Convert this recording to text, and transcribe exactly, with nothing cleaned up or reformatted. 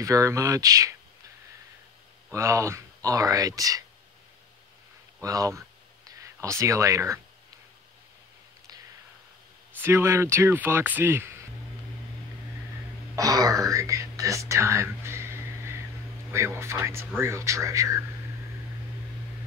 Very much. Well, alright. Well, I'll see you later. See you later too, Foxy. Arg, this time we will find some real treasure.